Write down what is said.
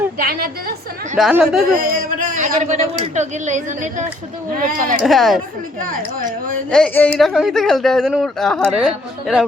ডাইনাতে যাচ্ছে না? ডান হাতে। আগের বারে উল্টো গেল, এই জন্যই তো শুধু উল্টো পালাট। হ্যাঁ, এইরকমই তো খেলতে হয়, যেন আহারে এরকম।